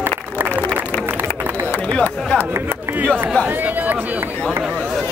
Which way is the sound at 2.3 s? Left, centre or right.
Left.